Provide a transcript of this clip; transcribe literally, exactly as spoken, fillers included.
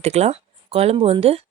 சேர்த்துக்கலாம். குழம்பு வந்து.